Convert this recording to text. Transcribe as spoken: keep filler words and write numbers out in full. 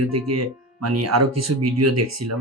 থেকে মানে আরো কিছু ভিডিও দেখছিলাম।